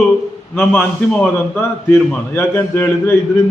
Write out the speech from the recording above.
ನಮ್ಮ ಅಂತಿಮವಾದಂಥ ತೀರ್ಮಾನ. ಯಾಕೆಂತ ಹೇಳಿದರೆ ಇದರಿಂದ.